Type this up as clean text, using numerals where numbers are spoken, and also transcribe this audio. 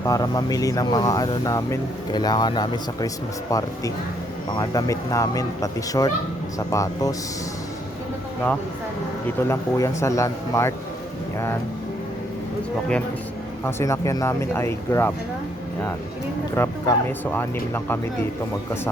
Para mamili ng mga ano namin, kailangan namin sa Christmas party. Mga damit namin, pati short, sapatos. No? Dito lang po yan sa Landmark. Yan. Ang sinakyan namin ay Grab. Yan. Grab kami, so anim lang kami dito magkasama.